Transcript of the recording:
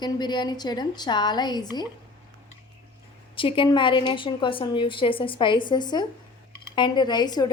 Chicken biryani చేయడం చాలా easy. Chicken marination కోసం యూజ్ చేసే spices and rice.